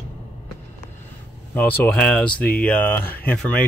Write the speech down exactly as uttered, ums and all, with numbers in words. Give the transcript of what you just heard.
It also has the uh, information.